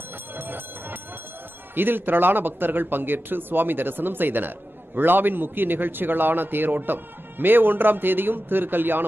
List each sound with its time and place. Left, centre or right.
0.4 s bell: right
1.8 s speech: right